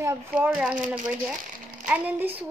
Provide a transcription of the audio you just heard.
We have 4 ramen over here, and then this